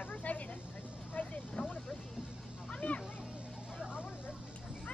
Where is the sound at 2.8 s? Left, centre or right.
Left.